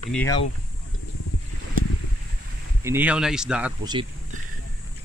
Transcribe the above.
Inihaw. Inihaw na isda at pusit.